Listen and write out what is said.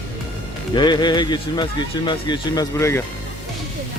Hey hey hey, geçilmez geçilmez geçilmez, buraya gel.